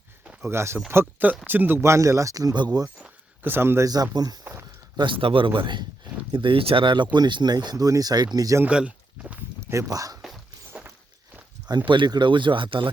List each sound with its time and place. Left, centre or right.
0.4 s speech: right
1.8 s speech: right
3.4 s speech: right
3.8 s speech: right
4.9 s speech: right
8.6 s a sound: centre
9.6 s speech: right
10.2 s a sound: centre
11.9 s speech: right